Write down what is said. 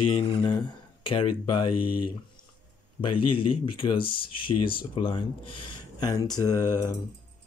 Gene carried by Lily, because she is opaline, and.